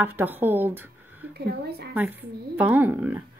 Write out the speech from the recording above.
Have to hold You could always ask my me. Phone.